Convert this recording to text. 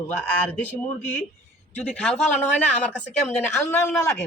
আর দেশি মুরগি যদি খাল ফালানো হয় না, আমার কাছে কেমন জানি আলনা আলনা লাগে।